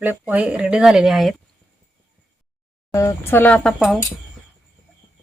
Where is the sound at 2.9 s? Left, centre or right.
Left.